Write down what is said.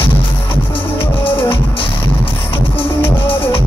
Step on the water, step on the water.